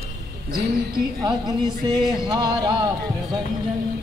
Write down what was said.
जिनकी अग्नि से हारा प्रभंजन।